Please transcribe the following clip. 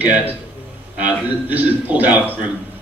Get, this is pulled out from